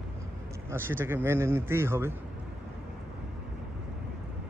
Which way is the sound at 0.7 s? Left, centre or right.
Centre.